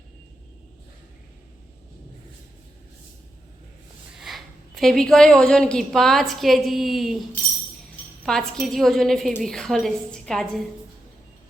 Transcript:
ফেভিকলের ওজন কি 5 KG, 5 KG ওজনের ফেভিকল এসছে কাজে।